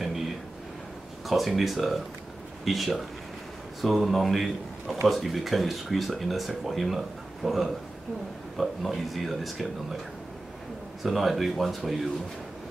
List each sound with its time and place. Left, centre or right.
1.2 s speech: centre
11.0 s speech: centre